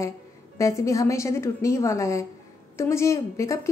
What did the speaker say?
वैसे भी हमारी शादी टूटने ही वाला है, तो मुझे ब्रेकअप।